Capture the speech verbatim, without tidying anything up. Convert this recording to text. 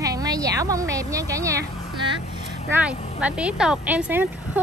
Hàng mai giảo bông đẹp nha cả nhà. Đó. Rồi và tiếp tục em sẽ.